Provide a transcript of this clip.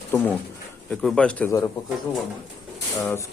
Тому, як ви бачите, зараз покажу вам.